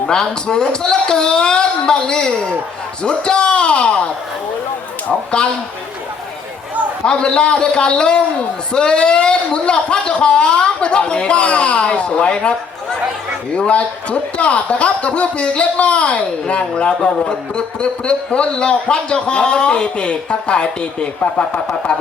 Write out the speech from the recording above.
นั่งสูงซะเหลือเกินบางนี่สุดยอด ของกัน ทำเวลาด้วยการลงเซนหมุนหลอกพัดเจ้าของเป็นนก ตอนนี้ กว้าง ให้สวยครับ ถือว่าสุดยอดนะครับกระเพื่อปีกเล็กน้อย นั่งแล้วก็วน ปรึบปรึบปรึบวนหลอกพันเจ้าของ แล้วก็ตีปีกทักทายตีปีกปะปะปะปะปะ